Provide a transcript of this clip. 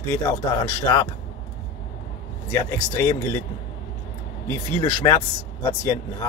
Später auch daran starb. Sie hat extrem gelitten. Wie viele Schmerzpatienten.